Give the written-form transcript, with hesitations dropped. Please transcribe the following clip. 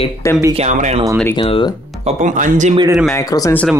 8 MP ക്യാമറയാണ് വന്നിരിക്കുന്നത്. ഒപ്പം 5 MBയുടെ ഒരു മാക്രോ സെൻസറും.